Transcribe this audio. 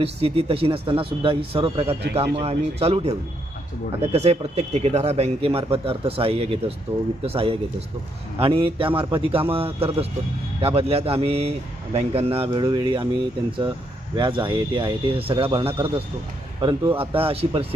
परिस्थिती तशी नसताना सुद्धा ही सर्व प्रकारची कामं आम्ही चालू ठेवली. आता कसं आहे, प्रत्येक ठेकेदार हा बँकेमार्फत अर्थसहाय्य घेत असतो, वित्तसहाय्य घेत असतो आणि त्यामार्फत ही कामं करत असतो. त्या बदल्यात आम्ही बँकांना वेळोवेळी आम्ही त्यांचं व्याज आहे, ते आहे, ते सगळा भरणा करत असतो. परंतु आता अशी परिस्थिती.